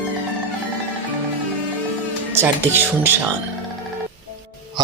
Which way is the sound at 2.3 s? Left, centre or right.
Centre.